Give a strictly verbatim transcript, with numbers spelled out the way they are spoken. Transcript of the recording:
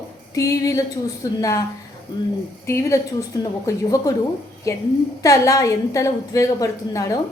టీవీలో చూస్తున్న టీవీలో చూస్తున్న ఒక యువకుడు ఎంతలా ఎంతలా ఉద్వేగపడుతున్నాడో.